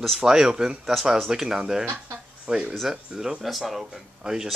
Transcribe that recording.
This fly open. That's why I was looking down there. Wait, is it open? That's not open. Oh, you just.